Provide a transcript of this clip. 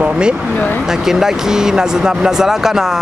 Formé. Nakendaki, nazalaka na.